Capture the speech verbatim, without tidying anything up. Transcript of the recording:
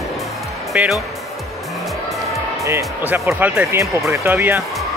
Pero, eh, o sea, por falta de tiempo, porque todavía.